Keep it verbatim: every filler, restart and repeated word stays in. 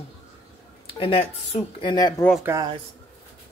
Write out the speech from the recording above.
In that soup, in that broth, guys.